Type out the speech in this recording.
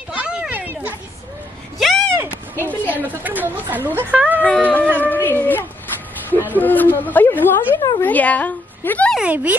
Yes! Kimberly, a nosotros no nos saludas. Hi. Are you vlogging already? Yeah. You're doing a video.